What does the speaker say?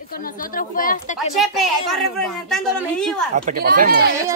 Con nosotros fue hasta que Chepe, ahí va representando los Mengíbar. Hasta que pasemos.